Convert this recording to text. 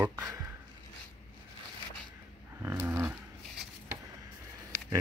Book.